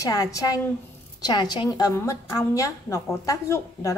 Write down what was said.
Trà chanh ấm mật ong nhá, nó có tác dụng đó.